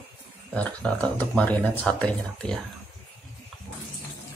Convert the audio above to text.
Harus rata untuk marinade satenya nanti ya.